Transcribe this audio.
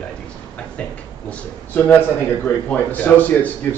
IDs, I think. We'll see. So that's, I think, a great point. Associates gives